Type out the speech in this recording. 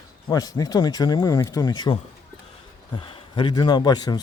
Бачите, ніхто нічого не мив, ніхто нічого. Рідина, бачите,